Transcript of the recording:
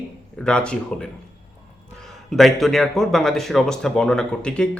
রাজি হলেন। দায়িত্ব নেওয়ার পর বাংলাদেশের অবস্থা বর্ণনা করতে গিয়ে